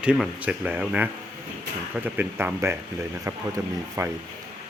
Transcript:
ที่มันเสร็จแล้วนะ มันก็จะเป็นตามแบบเลยนะครับก็จะมีไฟ